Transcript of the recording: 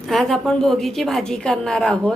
आज आपण भोगीची भाजी करणार आहोत.